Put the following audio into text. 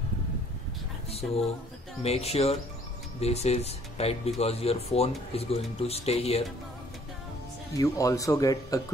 So make sure this is tight because your phone is going to stay here. You also get a